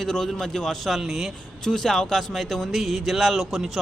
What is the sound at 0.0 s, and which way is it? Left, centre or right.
Speech, centre.